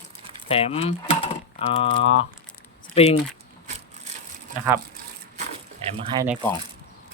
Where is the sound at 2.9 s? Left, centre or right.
Left.